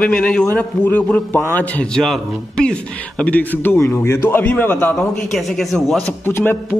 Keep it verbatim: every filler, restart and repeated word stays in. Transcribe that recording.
मैंने जो है ना पूरे पूरे पाँच हजार रुपीस अभी देख सकते हो विन हो गया। तो अभी मैं बताता हूँ कि कैसे कैसे हुआ सब कुछ, मैं।